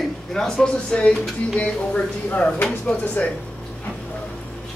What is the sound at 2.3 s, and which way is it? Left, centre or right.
Speech, left.